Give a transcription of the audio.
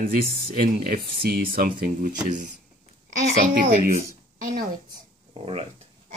This NFC something which is some people use. I know it. All right.